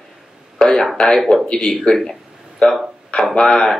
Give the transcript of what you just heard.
ก็อยากได้ผลที่ดีขึ้นเนี่ยก็คำว่า